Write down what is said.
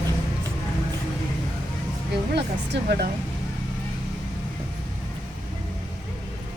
எவ்வளோ கஷ்டப்படும்.